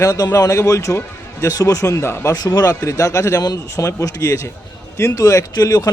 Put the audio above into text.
এখানে তোমরা অনেকে বলছো যে শুভ সন্ধ্যা বা শুভরাত্রি, যার কাছে যেমন সময় পোস্ট গিয়েছে, কিন্তু অ্যাকচুয়ালি ওখানে।